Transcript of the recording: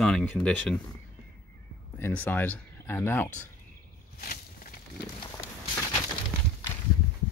Stunning condition inside and out.